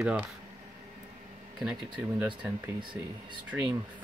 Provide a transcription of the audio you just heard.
It off. Connect it to Windows 10 PC. Stream.